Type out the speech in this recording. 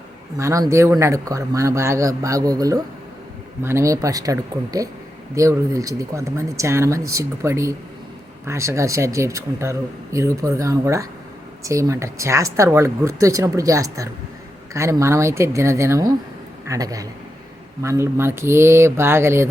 మనం దేవుణ్ణి అడుక్కోవాలి. మన బాగోగులు మనమే ఫస్ట్ అడుక్కుంటే దేవుడికి తెలిసింది. కొంతమంది చాలామంది సిగ్గుపడి పాస్టర్ గారి చేత చేయించుకుంటారు, ఇరుగు పొరుగు కూడా చేయమంటారు, చేస్తారు, వాళ్ళు గుర్తు వచ్చినప్పుడు చేస్తారు. కానీ మనమైతే దినదినము అడగాలి. మనకి ఏ బాగలేదు.